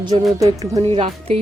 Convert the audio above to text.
জন্য তো একটুখানি রাখতেই।